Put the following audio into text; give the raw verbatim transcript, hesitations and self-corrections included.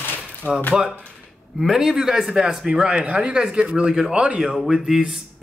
Uh, but many of you guys have asked me, Ryan, how do you guys get really good audio with these